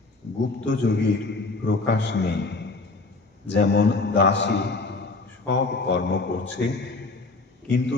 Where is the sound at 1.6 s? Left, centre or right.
Left.